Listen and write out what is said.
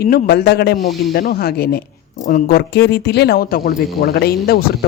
ಇನ್ನು ಬಲ್ದಗಡೆ ಮೂಗಿಂದನೂ ಹಾಗೇನೆ ಒಂದು ಗೊರಕೆ ರೀತಿಲೇ ನಾವು ತಗೊಳ್ಬೇಕು. ಒಳಗಡೆಯಿಂದ ಉಸಿರು.